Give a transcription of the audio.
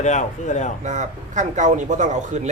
แล้ว คือแล้ว นะครับ คันเก่านี่บ่ต้องเอาขึ้น